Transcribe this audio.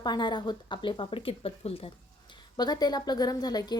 पाहणार आहोत आपले पापड कितपत फुलतात. बघा, तेल आपलं गरम झालं की.